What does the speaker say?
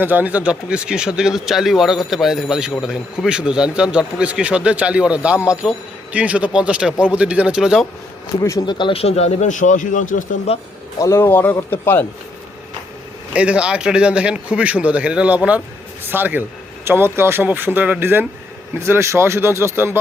জানি চান ঝটপট স্ক্রিনশট দিয়ে কিন্তু চাইলেই অর্ডার করতে পারেন। দেখেন বালিশ কাপড়টা দেখেন, খুবই সুন্দর। জানি চান ঝটপট স্ক্রিনশট দিয়ে চাইলেই অর্ডার, দাম মাত্র 350 টাকা। পরবর্তী ডিজাইনে চলে যাও, খুবই সুন্দর কালেকশন। যা নেবেন সরাসরি অঞ্চল বা অনলাইনে অর্ডার করতে পারেন। এই দেখেন আরেকটা ডিজাইন দেখেন, খুবই সুন্দর। দেখেন এটা হলো আপনার সার্কেল, চমৎকার অসম্ভব সুন্দর একটা ডিজাইন। নিতে চাইলে সরাসরি অঞ্চল বা।